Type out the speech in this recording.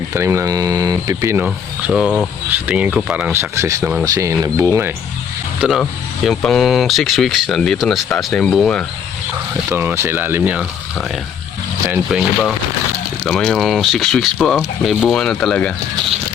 Tanim ng pipino. So, sa tingin ko parang success naman kasi nagbunga eh. Ito no, yung pang 6 weeks, nandito na sa taas na yung bunga. Ito naman sa ilalim niya, oh. Ayan. Ayan po yung iba, oh. Ito naman yung 6 weeks po, oh. May bunga na talaga.